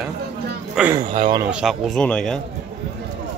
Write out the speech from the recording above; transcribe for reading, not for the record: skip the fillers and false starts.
Hayvonimiz shaq uzun ekan.